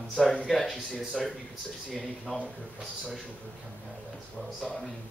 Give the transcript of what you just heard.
So you could actually see you could see an economic good plus a social good coming out of that as well. So I mean,